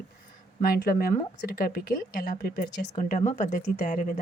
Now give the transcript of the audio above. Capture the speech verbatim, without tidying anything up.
మా ఇంట్లో మేము ఉసిరికాయ పికిల్ ఎలా ప్రిపేర్ చేసుకుంటామో పద్ధతి, తయారీ విధానం.